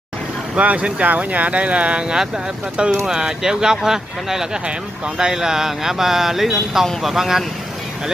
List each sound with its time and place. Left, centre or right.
0.6 s speech: right; by 7.4 s centre